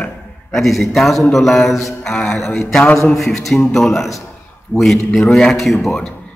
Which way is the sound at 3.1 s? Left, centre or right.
Centre.